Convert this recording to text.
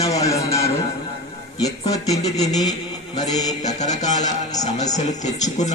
వాళ్ళు ఉన్నారు. ఎక్కువ తిండి తిని మరి రకరకాల సమస్యలు తెచ్చుకున్న.